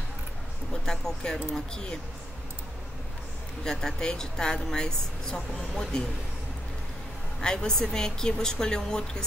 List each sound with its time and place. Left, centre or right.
0.8 s a woman's voice: centre
3.6 s a woman's voice: centre
7.4 s a woman's voice: centre